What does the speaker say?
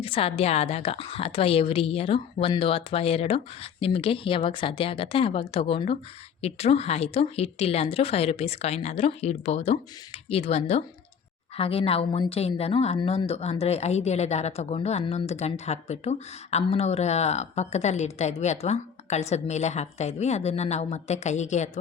ಸಾಧ್ಯ ಆದಾಗ ಅಥವಾ ಎವ್ರಿ ಇಯರು ಒಂದು ಅಥವಾ ಎರಡು ನಿಮಗೆ ಯಾವಾಗ ಸಾಧ್ಯ ಆಗುತ್ತೆ ಆವಾಗ ತೊಗೊಂಡು ಇಟ್ಟರು ಆಯಿತು. ಇಟ್ಟಿಲ್ಲ ಅಂದರೂ 5 ರುಪೀಸ್ ಕಾಯಿನ್ ಆದರೂ ಇಡ್ಬೋದು. ಇದು ಒಂದು. ಹಾಗೆ ನಾವು ಮುಂಚೆಯಿಂದನೂ 11 ಅಂದರೆ 5 ಎಳೆ ದಾರ ತೊಗೊಂಡು 11 ಗಂಟು ಹಾಕಿಬಿಟ್ಟು ಅಮ್ಮನವರ ಪಕ್ಕದಲ್ಲಿ ಇಡ್ತಾಯಿದ್ವಿ ಅಥವಾ ಕಳಸದ ಮೇಲೆ ಹಾಕ್ತಾಯಿದ್ವಿ. ಅದನ್ನು ನಾವು ಮತ್ತೆ ಕೈಗೆ ಅಥವಾ.